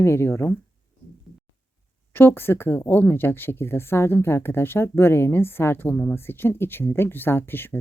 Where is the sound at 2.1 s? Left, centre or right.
Left.